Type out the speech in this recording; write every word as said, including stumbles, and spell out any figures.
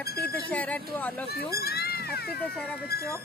Happy Dussehra to all of you. Happy Dussehra बच्चों।